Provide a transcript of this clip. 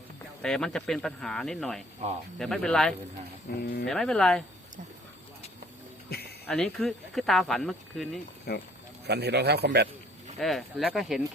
แต่มันจะเป็นปัญหานิดหน่อย อ๋อ แต่ไม่เป็นไร แต่ไม่เป็นไร อันนี้คือตาฝันเมื่อคืนนี้ ฝันเห็นรองเท้าคอมแบท เออ แล้วก็เห็น